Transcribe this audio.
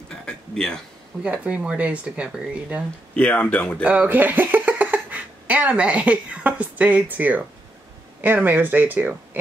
Yeah. We got 3 more days to cover. Are you done? Yeah, I'm done with that. Okay. Anime was day 2. Anime was day 2.